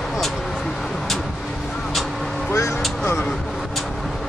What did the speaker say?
По иллюминатору.